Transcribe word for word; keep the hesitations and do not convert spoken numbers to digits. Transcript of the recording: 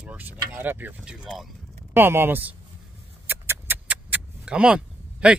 Worse, so they're not up here for too long. Come on, mamas. Come on. Hey.